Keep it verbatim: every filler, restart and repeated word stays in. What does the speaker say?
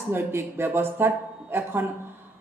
ৰাজনৈতিক ব্যৱস্থাত এখন।